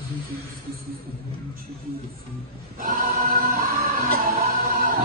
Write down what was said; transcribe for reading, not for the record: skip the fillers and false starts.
This is the one you.